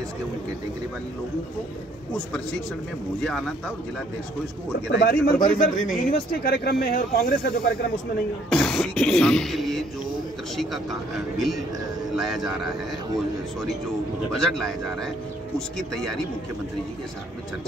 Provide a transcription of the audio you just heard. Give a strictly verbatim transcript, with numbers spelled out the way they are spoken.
के उन कैटेगरी वाले लोगों को उस प्रशिक्षण में मुझे आना था और जिलाध्यक्ष को इसको ऑर्गेनाइज। प्रभारी मंत्री सर यूनिवर्सिटी कार्यक्रम में है और कांग्रेस का जो कार्यक्रम उसमें नहीं है। कृषि किसानों के लिए जो कृषि का बिल लाया जा रहा है, वो सॉरी जो बजट लाया जा रहा है, उसकी तैयारी मुख्यमंत्री जी के साथ में चर्चा।